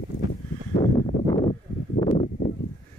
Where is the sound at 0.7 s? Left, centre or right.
Left.